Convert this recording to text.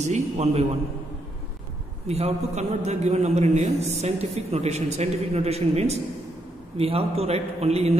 See one by one. We have to convert the given number in a scientific notation. Scientific notation means we have to write only in